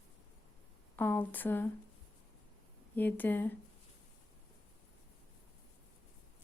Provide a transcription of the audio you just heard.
6, 7.